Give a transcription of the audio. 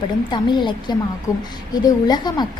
தமிழ் இலக்கியமாகும். இது உலக மக்கள்.